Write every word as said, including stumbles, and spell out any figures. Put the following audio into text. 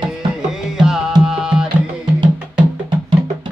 আরে।